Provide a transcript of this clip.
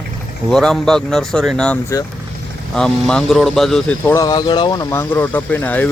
વરામબાગ nursery નામ છે. આમ માંગરોળ બાજુથી થોડાક આગળ આવો ને, માંગરોળ ટપીને હાઈવે.